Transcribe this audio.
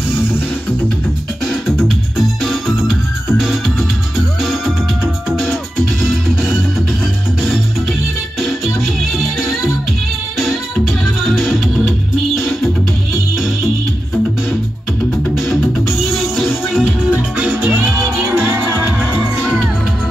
Baby, pick your head up, come on and look me in the face. Baby, just remember I gave you my heart.